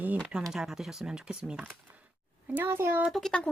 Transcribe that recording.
우편을 잘 받으셨으면 좋겠습니다. 안녕하세요. 토끼땅콩.